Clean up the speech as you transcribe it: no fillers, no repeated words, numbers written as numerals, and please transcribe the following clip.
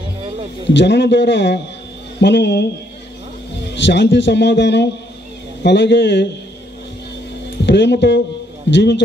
జననం ద్వారా మనం శాంతి, సమాధానం, అలాగే ప్రేమతో జీవించ.